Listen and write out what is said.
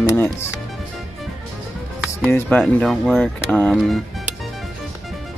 Minutes. Snooze button don't work.